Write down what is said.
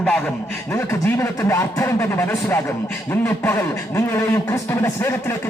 ഉണ്ടാകും. നിങ്ങൾക്ക് ജീവിതത്തിന്റെ അർത്ഥമെന്തെന്ന് മനസ്സിലാകും. ഇന്ന് പകൽ നിങ്ങളെയും ക്രിസ്തുവിന്റെ സ്നേഹത്തിലേക്ക്.